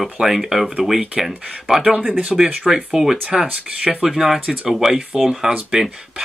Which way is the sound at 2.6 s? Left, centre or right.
Centre.